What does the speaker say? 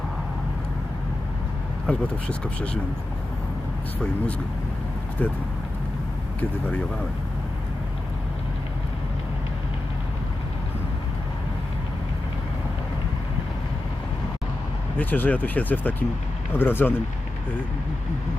Albo to wszystko przeżyłem w swoim mózgu wtedy, kiedy wariowałem. Wiecie, że ja tu siedzę w takim ogrodzonym